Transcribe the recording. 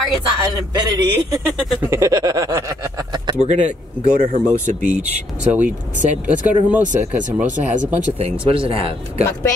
It's not an infinity. We're going to go to Hermosa Beach. So we said, let's go to Hermosa because Hermosa has a bunch of things. What does it have? Go.